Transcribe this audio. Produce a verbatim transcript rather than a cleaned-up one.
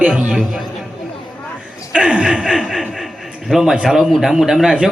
બેસી ગયો. પેલો મસાલો મોઢા મોઢામાં રાખ્યો.